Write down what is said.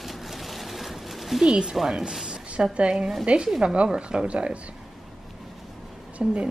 These ones. Satijn. Deze ziet er dan wel weer groot uit. Zijn dit?